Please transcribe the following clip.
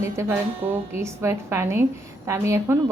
নিতে পারেন, Coke, Sprite, পানি। তা আমি এখন।